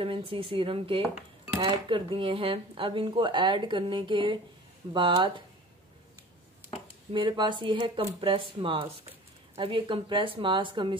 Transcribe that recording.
Vitamin C serum के add कर दिए हैं। अब इनको ऐड करने के बाद मेरे पास ये है कंप्रेस मास्क। अब ये कंप्रेस मास्क हम